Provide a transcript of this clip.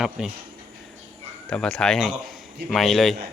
ครับนี่ทำฝาท้ายให้ใหม่เลย